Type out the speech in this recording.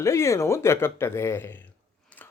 ಏನೋ ಒಂದು ಎಫೆಕ್ಟ್ ಅದೇ.